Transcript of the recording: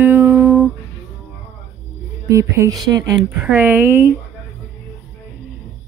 Be patient and pray.